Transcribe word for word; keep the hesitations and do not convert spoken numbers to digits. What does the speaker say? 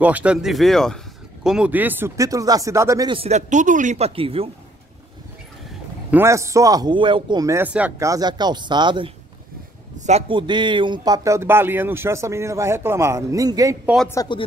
Gostando de ver, ó. Como disse, o título da cidade é merecido. É tudo limpo aqui, viu? Não é só a rua, é o comércio, é a casa, é a calçada. Sacudir um papel de balinha no chão, essa menina vai reclamar. Ninguém pode sacudir.